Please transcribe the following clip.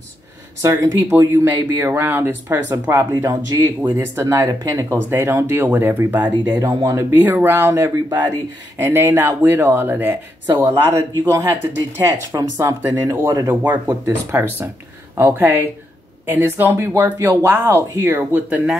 Certain people you may be around, this person probably don't jig with. It's the Knight of Pentacles. They don't deal with everybody. They don't want to be around everybody, and they not with all of that. So a lot of you going to have to detach from something in order to work with this person. Okay? And it's going to be worth your while here with the